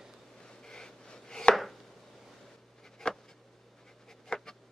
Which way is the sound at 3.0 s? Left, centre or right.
Left.